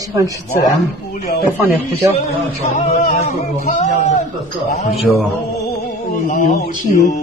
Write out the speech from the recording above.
喜欢吃孜然，再放点胡椒。胡椒。油，清油。